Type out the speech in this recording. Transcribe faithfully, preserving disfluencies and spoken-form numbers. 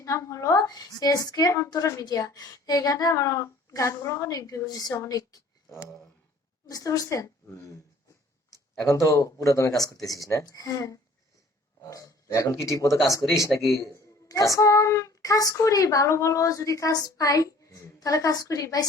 নাম হলো S K Antara media. এখানে আমার গানগুলো অনেক ভিউজ হয়েছে, অনেক, বুঝতে পারছেন? হুম। এখন তো পুরো দমে কাজ করতেছিস না? হ্যাঁ। তো এখন কি ঠিক মতো কাজ করিস নাকি? কাজ এখন কাজ করি, ভালো ভালো যদি কাজ পাই তাহলে কাজ করি।